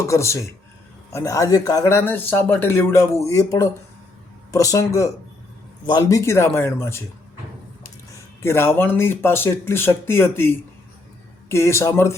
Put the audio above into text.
કરશે. અને આજે કાગડાને જ શા માટે લેવડાવવું, એ પણ પ્રસંગ વાલ્મીકી રામાયણમાં છે કે રાવણની પાસે એટલી શક્તિ હતી કે એ સામર્થ્ય.